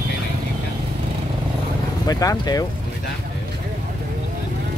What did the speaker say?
18 triệu. 18 triệu.